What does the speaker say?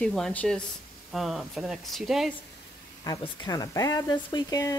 Two lunches for the next 2 days. I was kind of bad this weekend.